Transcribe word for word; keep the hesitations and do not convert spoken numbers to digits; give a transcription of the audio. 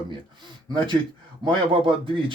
Значить, моя баба двічі.